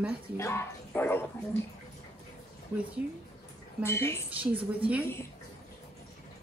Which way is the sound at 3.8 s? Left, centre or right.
Centre.